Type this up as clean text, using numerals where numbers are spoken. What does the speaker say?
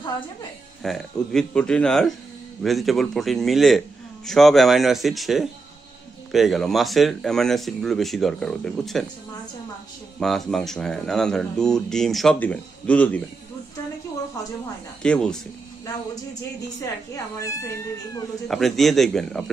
খাওয়া যাবে? হ্যাঁ, উদ্ভিদ প্রোটিন আর ভেজিটেবল প্রোটিন মিলে সব অ্যামাইনো অ্যাসিড সে পেয়ে গেল। মাছের অ্যামাইনো অ্যাসিডগুলো বেশি দরকার ওদের, বুঝছেন? মাছ আর মাংস। মাছ, মাংস, হ্যাঁ, নানান ধরনের দুধ, ডিম সব দিবেন, দুধও দিবেন। দুধটা নাকি ওর হজম হয় না। কে বলছে? না, ও যে দিছে আর কি, আমার এক ফ্রেন্ডেরই বললো যে আপনি দিয়ে দেখবেন, আপনি।